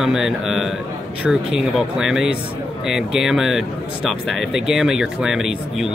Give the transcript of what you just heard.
Summon True King of All Calamities, and Gamma stops that. If they Gamma your Calamities, you